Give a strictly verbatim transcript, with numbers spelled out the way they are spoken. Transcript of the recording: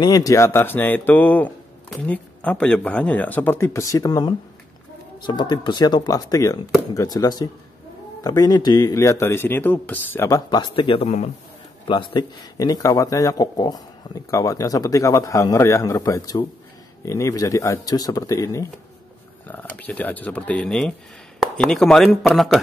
Ini di atasnya itu, ini apa ya bahannya ya? Seperti besi teman-teman. Seperti besi atau plastik ya, nggak jelas sih. Tapi ini dilihat dari sini itu besi, apa plastik ya teman-teman. Plastik. Ini kawatnya yang kokoh. Ini kawatnya seperti kawat hanger ya, hanger baju. Ini bisa diadjust seperti ini. Nah, bisa diadjust seperti ini. Ini kemarin pernah ke